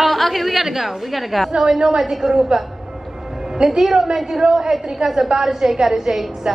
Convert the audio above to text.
Oh, okay, we got to go. We got to go. No, in nome di Kurupa. Nidiro mentiro hetri casa barje.